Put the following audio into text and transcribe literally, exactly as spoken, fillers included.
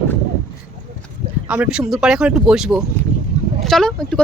আমরা একটু সমুদ্র পাড়ে এখন একটু বসবো, চলো একটু।